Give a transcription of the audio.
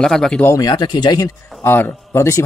मुलाकात बाकी दुआओं में याद रखिए। जय हिंद। और परदेसी।